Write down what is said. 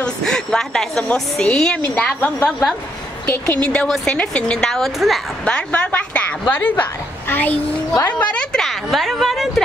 Guardar essa mocinha, me dá, vamos, vamos, vamos. Porque quem me deu você, meu filho, me dá outro não. Bora, bora guardar, bora embora. Ai, bora, bora entrar, bora, bora entrar.